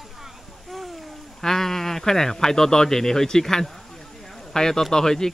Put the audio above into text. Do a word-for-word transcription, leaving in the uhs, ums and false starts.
啊，快点拍多多给你回去看，拍多多回去。